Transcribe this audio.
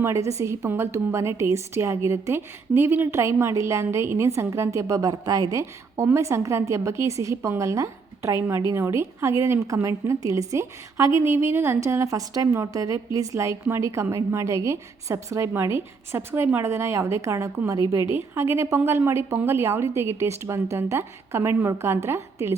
ಮಾಡಿದರೆ ಸಿಹಿ ಪೊಂಗಲ್ ತುಂಬಾ ಟೇಸ್ಟಿಯಾಗಿರುತ್ತೆ. ನೀವಿನ್ನೂ ಟ್ರೈ ಮಾಡಿಲ್ಲ ಅಂದರೆ ಇನ್ನೇನು ಸಂಕ್ರಾಂತಿ ಹಬ್ಬ ಬರ್ತಾ ಇದೆ, ಒಮ್ಮೆ ಸಂಕ್ರಾಂತಿ ಹಬ್ಬಕ್ಕೆ ಈ ಸಿಹಿ ಪೊಂಗಲ್ನ ಟ್ರೈ ಮಾಡಿ ನೋಡಿ. ಹಾಗೆಯೇ ನಿಮ್ಮ ಕಮೆಂಟ್ನ ತಿಳಿಸಿ. ಹಾಗೆ ನೀವೇನು ನನ್ನ ಚಾನಲ್ನ ಫಸ್ಟ್ ಟೈಮ್ ನೋಡ್ತಾ ಇದ್ದರೆ ಪ್ಲೀಸ್ ಲೈಕ್ ಮಾಡಿ, ಕಮೆಂಟ್ ಮಾಡಿ, ಹಾಗೆ ಸಬ್ಸ್ಕ್ರೈಬ್ ಮಾಡಿ. ಸಬ್ಸ್ಕ್ರೈಬ್ ಮಾಡೋದನ್ನು ಯಾವುದೇ ಕಾರಣಕ್ಕೂ ಮರಿಬೇಡಿ. ಹಾಗೆಯೇ ಪೊಂಗಲ್ ಮಾಡಿ ಪೊಂಗಲ್ ಯಾವ ರೀತಿಯಾಗಿ ಟೇಸ್ಟ್ ಬಂತು ಅಂತ ಕಮೆಂಟ್ ಮುಖಾಂತರ ತಿಳಿಸಿ.